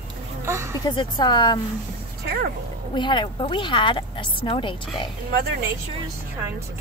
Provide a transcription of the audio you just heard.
Because it's terrible. We had a snow day today. And Mother Nature is trying to